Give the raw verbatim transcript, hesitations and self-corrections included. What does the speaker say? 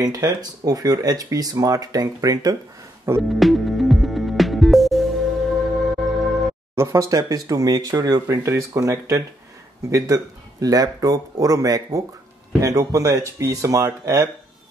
Printheads of your H P Smart Tank printer. Now, the first step is to make sure your printer is connected with the laptop or a MacBook and open the H P Smart app.